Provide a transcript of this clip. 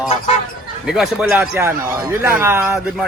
Negotiable lahat yan. Oh. Yun lang, good morning.